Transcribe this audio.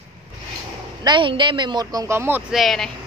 Đây hình D11 gồm có một dè này.